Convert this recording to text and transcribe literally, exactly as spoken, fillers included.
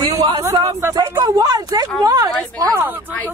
You want some? Take a one. Take one. It's fine.